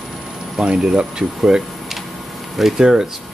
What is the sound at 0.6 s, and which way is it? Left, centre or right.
Speech, centre.